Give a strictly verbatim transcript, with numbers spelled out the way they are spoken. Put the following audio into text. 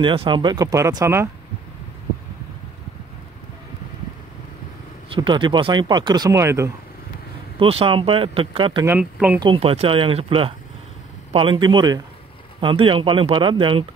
Ya, sampai ke barat sana sudah dipasangi pagar semua itu. Terus sampai dekat dengan plengkung baja yang sebelah paling timur ya. Nanti yang paling barat yang